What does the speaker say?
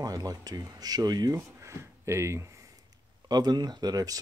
I'd like to show you a oven that I've